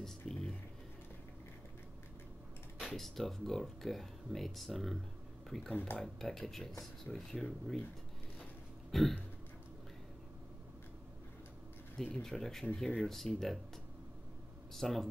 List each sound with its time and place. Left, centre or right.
0.0 s a sound: centre
2.8 s speech: centre
5.7 s speech: left
6.1 s speech: centre
8.9 s speech: centre
12.0 s speech: centre
14.7 s speech: centre